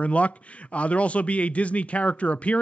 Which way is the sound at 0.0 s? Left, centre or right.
Left.